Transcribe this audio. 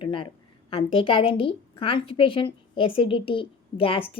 అంటున్నారు. అంతేకాదండి, constipation, acidity, gastric.